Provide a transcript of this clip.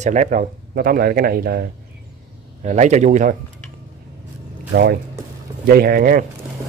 Xẹp lép rồi. Nó tóm lại cái này là lấy cho vui thôi. Rồi dây hàng ha.